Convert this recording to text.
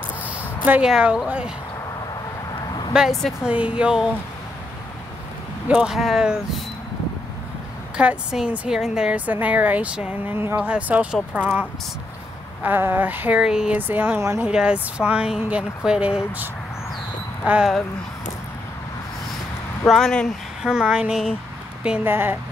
But yeah, basically you'll have cutscenes here and there as a narration, and you'll have social prompts. Harry is the only one who does flying and Quidditch. Ron and Hermione, being that